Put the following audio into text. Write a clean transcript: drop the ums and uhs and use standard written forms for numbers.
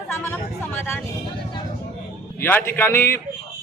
आम्हाला खूप समाधान आहे. या ठिकाणी.